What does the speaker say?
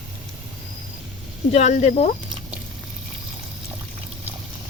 জল দেব।